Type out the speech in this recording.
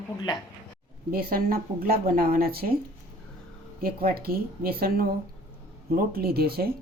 પુડલા. બેસનના પુડલા બનાવવાના છે. એક વાટકી બેસનનો લોટ લીધો છે.